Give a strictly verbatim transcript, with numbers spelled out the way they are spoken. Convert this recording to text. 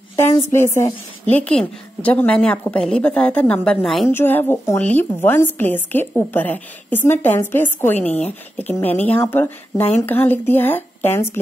Tens place है। लेकिन जब मैंने आपको पहले ही बताया था नंबर नाइन जो है वो only ones place के ऊपर है, इसमें टेंस प्लेस कोई नहीं है, लेकिन मैंने यहाँ पर नाइन कहाँ लिख दिया है, टेंस प्लेस।